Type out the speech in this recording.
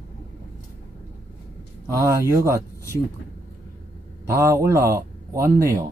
아, 여가 지금 다 올라왔네요.